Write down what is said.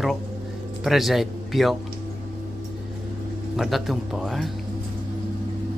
Presepio. Guardate un po', eh.